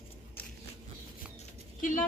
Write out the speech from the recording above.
Killa.